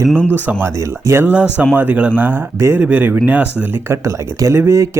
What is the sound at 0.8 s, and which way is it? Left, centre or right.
Speech, right.